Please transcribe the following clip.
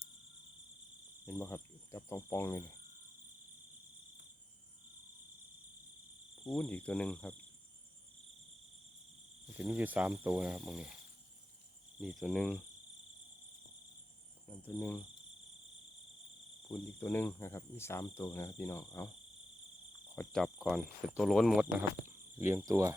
เห็นบ่ครับ จับตองปองเลยนี่ พูนอีกตัวหนึ่งครับ มันจะมีอยู่สามตัวนะครับตรงนี้ นี่ตัวหนึ่ง นั่นตัวหนึ่ง พูนอีกตัวหนึ่งนะครับ มีสามตัวนะครับพี่น้อง เอา ขอจับก่อน เป็นตัวโล้นหมดนะครับ เรียงตัว